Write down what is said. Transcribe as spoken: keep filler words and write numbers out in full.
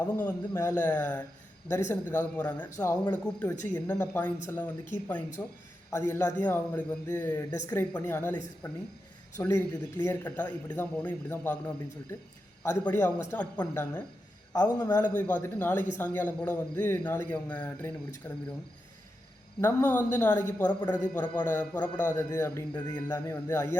அவங்க வந்து மேலே தரிசனத்துக்காக போகிறாங்க. ஸோ அவங்கள கூப்பிட்டு வச்சு என்னென்ன பாயிண்ட்ஸ் எல்லாம் வந்து கீ பாயிண்ட்ஸோ அது எல்லாத்தையும் அவங்களுக்கு வந்து டெஸ்கிரைப் பண்ணி அனலைசிஸ் பண்ணி சொல்லியிருக்குது கிளியர் கட்டாக, இப்படி தான் போகணும், இப்படி தான் பார்க்கணும் அப்படின்னு சொல்லிட்டு. அதுபடி அவங்க ஸ்டார்ட் பண்ணிட்டாங்க. அவங்க மேலே போய் பார்த்துட்டு நாளைக்கு சாயங்காலம் போல் வந்து நாளைக்கு அவங்க ட்ரெயினை பிடிச்சி கிளம்பிடுவாங்க. நம்ம வந்து நாளைக்கு புறப்படுறது புறப்பட புறப்படாதது அப்படின்றது எல்லாமே வந்து ஐயா.